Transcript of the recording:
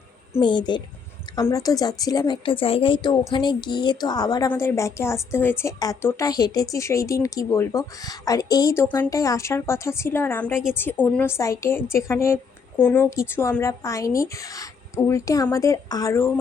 মেয়েদের। আমরা তো যাচ্ছিলাম একটা জায়গায়, তো ওখানে গিয়ে তো আবার আমাদের ব্যাকে আসতে হয়েছে। এতটা হেঁটেছি সেই দিন কি বলবো। আর এই দোকানটায় আসার কথা ছিল, আর আমরা গেছি অন্য সাইটে, যেখানে কোনো কিছু আমরা পাইনি, উল্টে আমাদের আরও।